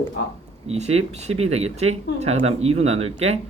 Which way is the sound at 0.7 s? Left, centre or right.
Right.